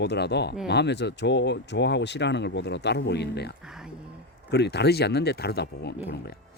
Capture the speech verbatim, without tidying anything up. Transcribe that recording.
보더라도 네. 마음에서 조, 좋아하고 싫어하는 걸 보더라도 따로 보이는 거야. 아, 예. 그리고 다르지 않는데 다르다 보고, 예. 보는 거야.